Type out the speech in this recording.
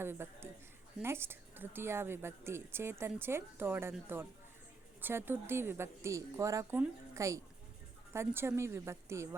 విభక్తి. నెక్స్ట్ తృతీయ విభక్తి చేతన్ చేన్ తోడన్ తోన్. చతుర్థి విభక్తి కొరకున్ కై. పంచమి విభక్తి.